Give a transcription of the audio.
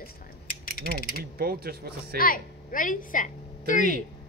This time. No, we both are supposed to say it. All right, ready, set. 3,